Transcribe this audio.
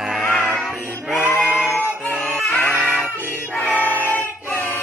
Happy birthday, happy birthday.